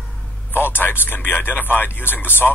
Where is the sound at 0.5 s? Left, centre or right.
Left.